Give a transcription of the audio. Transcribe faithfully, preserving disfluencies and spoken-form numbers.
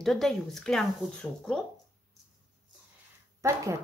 Додаю склянку цукру, пакет.